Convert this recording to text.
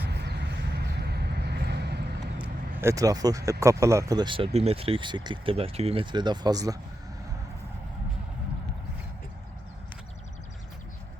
Etrafı hep kapalı arkadaşlar. 1 metre yükseklikte, belki 1 metre daha fazla.